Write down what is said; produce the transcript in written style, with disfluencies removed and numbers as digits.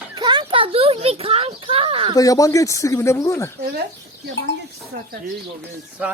Kanka dur bir kanka. Bu da yaban geçisi gibi, ne bu böyle? Evet, yaban geçisi zaten. Geyik o geyik.